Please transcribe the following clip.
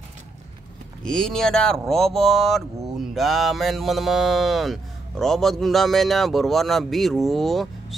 Ini ada robot Gundaman teman-teman. Robot Gundamennya berwarna biru.